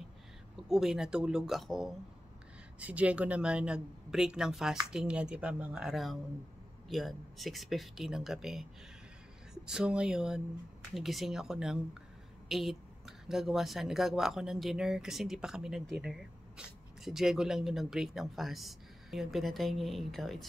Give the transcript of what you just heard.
Pag uwi, natulog ako. Si Diego naman, nag-break ng fasting niya, di ba, mga around, yan, 6:50 ng gabi. So ngayon, nagising ako ng 8. Gagawa ako ng dinner kasi hindi pa kami nag-dinner. Si Diego lang yung nag-break ng fast. Yun, pinatay niya yung ilaw. It's